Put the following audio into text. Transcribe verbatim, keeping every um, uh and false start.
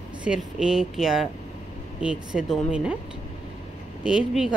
सिर्फ एक या एक से दो मिनट। तेज भी।